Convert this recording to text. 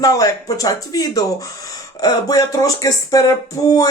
Знала, як почати відео, бо я трошки з перепою.